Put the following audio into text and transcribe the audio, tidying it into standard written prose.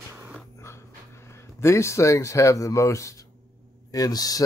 These things have the most insane.